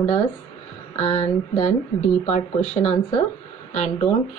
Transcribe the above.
Us, and then D part question answer. And don't